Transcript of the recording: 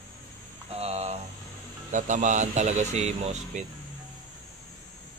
Tatamaan talaga si MOSFET.